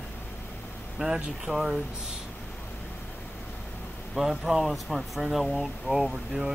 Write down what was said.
Magic cards. But I promised my friend I won't overdo